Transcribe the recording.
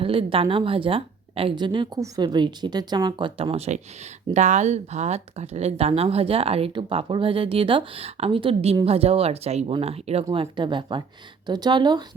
কাঁঠালের দানা ভাজা একজনের খুব ফেভারিট, সেটা হচ্ছে আমার কর্তামশাই। ডাল ভাত, কাঁঠালের দানা ভাজা আর একটু পাঁপড় ভাজা দিয়ে দাও, আমি তো ডিম ভাজাও আর চাইবো না, এরকম একটা ব্যাপার। তো চলো।